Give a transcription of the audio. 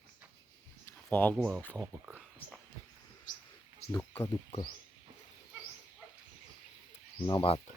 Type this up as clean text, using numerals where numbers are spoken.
Fog बघा, fog, धुक्का धुक्का ना बात.